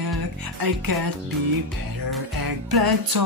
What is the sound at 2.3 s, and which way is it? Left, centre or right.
Music, right.